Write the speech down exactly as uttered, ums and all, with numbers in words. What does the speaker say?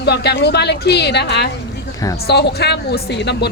บอกอยากรู้บ้านเลขที่นะคะ ครับ สองหกห้าหมู่สี่ตำบล